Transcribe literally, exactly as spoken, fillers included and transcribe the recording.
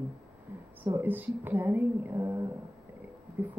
So is she planning uh, before?